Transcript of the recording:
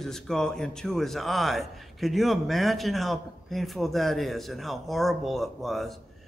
Go into his eye. Can you imagine how painful that is and how horrible it was?